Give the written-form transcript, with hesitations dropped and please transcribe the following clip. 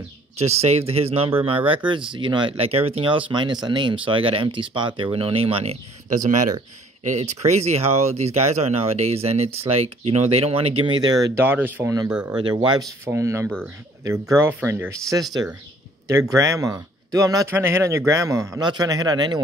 Just saved his number in my records, you know, like everything else, minus a name. So I got an empty spot there with no name on it. Doesn't matter. It's crazy how these guys are nowadays. And it's like, you know, they don't want to give me their daughter's phone number or their wife's phone number, their girlfriend, their sister, their grandma. Dude, I'm not trying to hit on your grandma. I'm not trying to hit on anyone.